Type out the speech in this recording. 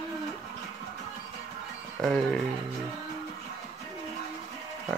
Hey.